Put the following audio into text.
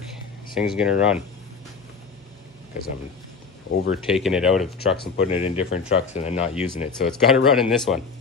This thing's gonna run because I'm overtaking it out of trucks and putting it in different trucks and then not using it. So it's got to run in this one.